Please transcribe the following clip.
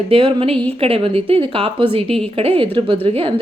ದೇವ್ರ ಮನೆ ಈ ಕಡೆ ಬಂದಿತ್ತು, ಇದಕ್ಕೆ ಆಪೋಸಿಟ್ ಈ ಕಡೆ ಎದುರು ಬದುರಿಗೆ ಅಂದರೆ.